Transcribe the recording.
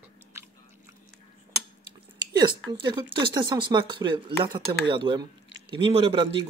Jest, jakby to jest ten sam smak, który lata temu jadłem. I mimo rebrandingu.